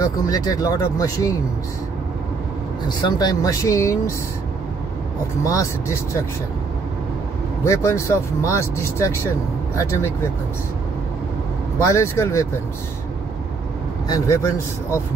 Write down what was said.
Accumulated lot of machines, and sometimes machines of mass destruction, weapons of mass destruction, atomic weapons, biological weapons, and weapons of